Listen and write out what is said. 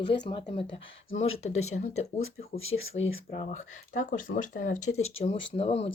Ви зможете досягнути успіху у всіх своїх справах. Також зможете навчитись чомусь новому.